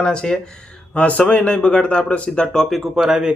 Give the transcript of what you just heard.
છીએ. સમય નહીં બગાડતા આપણે સીધા ટોપિક ઉપર આવીએ.